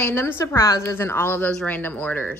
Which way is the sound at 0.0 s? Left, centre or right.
Centre.